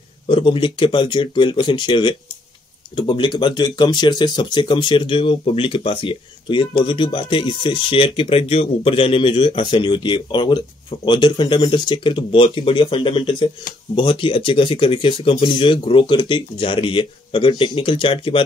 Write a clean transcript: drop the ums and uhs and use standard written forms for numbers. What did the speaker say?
और पब्लिक के पास जो है 12% शेयर है। तो पब्लिक के पास जो है कम शेयर है, सबसे कम शेयर जो है वो पब्लिक के पास ही है। तो ये एक पॉजिटिव बात है, इससे शेयर की प्राइस जो है ऊपर जाने में जो है आसानी होती है। और अगर other fundamentals check करें तो बहुत ही बढ़िया फंडामेंटल्स है, बहुत ही अच्छे खासे तरीके से कंपनी जो है ग्रो करती जा रही है। अगर टेक्निकल चार्ट की बात